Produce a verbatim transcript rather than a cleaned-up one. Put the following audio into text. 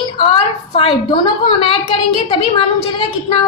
और फाइव दोनों को हम ऐड करेंगे तभी मालूम चलेगा कितना।